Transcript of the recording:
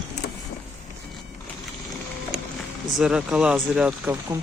Зеркала, зарядка в